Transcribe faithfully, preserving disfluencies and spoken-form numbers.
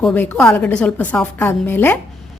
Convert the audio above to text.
ಆಲೂಗಡ್ಡೆ ಸ್ವಲ್ಪ ಸಾಫ್ಟ್ ಆದಮೇಲೆ.